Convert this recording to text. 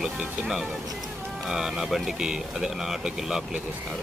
వచ్చేసి నా బండికి, అదే నా ఆటోకి లాక్లు వేసేసినారు.